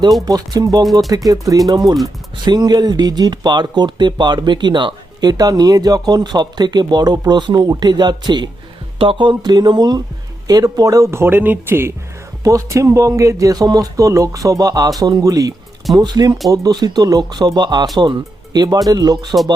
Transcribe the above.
আদৌ পশ্চিমবঙ্গ থেকে Trinamool single digit পার করতে পারবে কিনা, এটা নিয়ে যখন সবথেকে বড় প্রশ্ন উঠে যাচ্ছে, তখন তৃণমূল এরপরেও ধরে নিচ্ছে পশ্চিমবঙ্গে যে সমস্ত লোকসভা আসনগুলি মুসলিম অধ্যুষিত লোকসভা আসন, এবারের লোকসভা।